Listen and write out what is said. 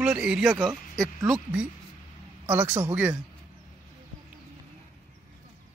Area का एक look भी अलग सा हो गया है।